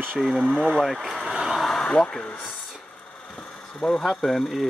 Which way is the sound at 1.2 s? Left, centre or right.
Centre.